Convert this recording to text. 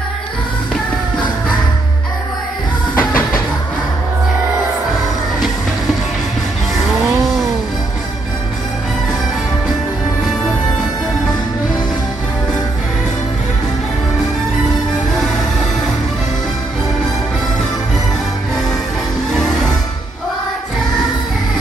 (no speech)